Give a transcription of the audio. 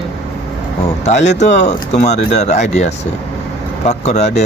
ও তাহলে তো তোমার এটার আইডিয়া আছে, পাক করার আইডিয়া।